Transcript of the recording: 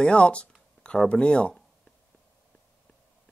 Else, carbonyl.